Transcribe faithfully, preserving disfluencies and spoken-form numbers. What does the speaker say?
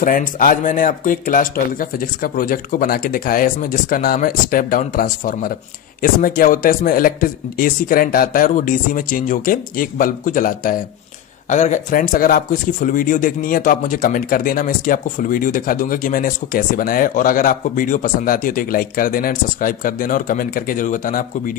Friends, आज मैंने आपको एक क्लास ट्वेल्थ का फिजिक्स का प्रोजेक्ट को बना के दिखाया है इसमें, जिसका नाम है step down transformer. इसमें क्या होता है, इसमें electric AC current आता है और वो डीसी में चेंज होके एक बल्ब को जलाता है। अगर फ्रेंड्स अगर आपको इसकी फुल वीडियो देखनी है तो आप मुझे कमेंट कर देना, मैं इसकी आपको फुल वीडियो दिखा दूंगा कि मैंने इसको कैसे बनाया है। और अगर आपको वीडियो पसंद आती है तो एक लाइक कर देना एंड सब्सक्राइब कर देना और कमेंट करके जरूर बताना आपको वीडियो।